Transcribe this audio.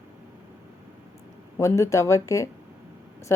ಒಂದು ತವಕ್ಕೆ.